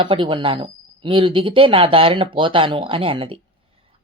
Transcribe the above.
రుణపడి ఉన్నాను. మీరు దిగితే నా దారిన పోతాను అని అన్నది.